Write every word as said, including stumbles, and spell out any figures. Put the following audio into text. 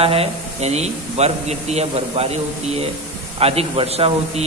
है, यानी बर्फ गिरती है, बर्फबारी होती है, अधिक वर्षा होती है।